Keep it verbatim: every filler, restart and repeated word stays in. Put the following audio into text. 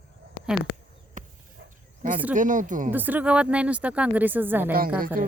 है ना? दुसरं काढते नव्हतो. दुसरं गावात नाही, नुसतं काँग्रेसच झालंय का? काँग्रेस. करायचं?